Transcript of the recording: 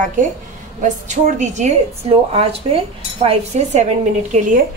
के बस छोड़ दीजिए स्लो आंच पे 5 से 7 मिनट के लिए।